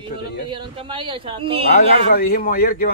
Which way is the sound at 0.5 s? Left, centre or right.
Centre.